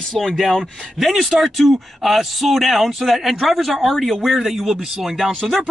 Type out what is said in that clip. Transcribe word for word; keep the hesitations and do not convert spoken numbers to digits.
Slowing down. Then you start to uh, slow down so that, and drivers are already aware that you will be slowing down, so they're